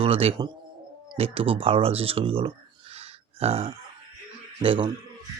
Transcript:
দেখুন, দেখতে খুব ভালো লাগছে ছবিগুলো। দেখুন।